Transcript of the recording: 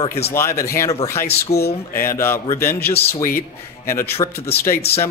Is live at Hanover High School, and revenge is sweet, and a trip to the state semi.